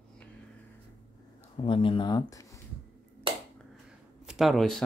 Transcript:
Ламинат. Второй